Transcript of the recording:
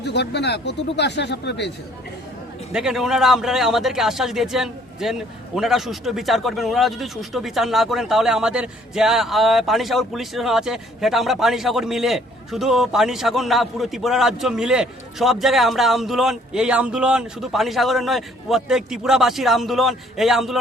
কিছু ঘটবে না, কতটুকু আশ্বাস আপনারা পেয়েছেন? দেখেন, ওনারা আমাদেরকে আশ্বাস দিয়েছেন যে ওনারা সুষ্ঠু বিচার করবেন। ওনারা যদি সুষ্ঠু বিচার না করেন তাহলে আমাদের যে পানিসাগর পুলিশ স্টেশন আছে সেটা আমরা পানিসাগর মিলে, শুধু পানিসাগর না, পুরো ত্রিপুরা রাজ্য মিলে সব জায়গায় আমরা আন্দোলন, এই আন্দোলন শুধু পানিসাগরের নয়, প্রত্যেক ত্রিপুরাবাসীর আন্দোলন। এই আন্দোলন।